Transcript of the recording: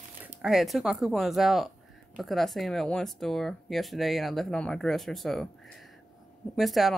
I had took my coupons out because I seen them at one store yesterday and I left it on my dresser, so missed out.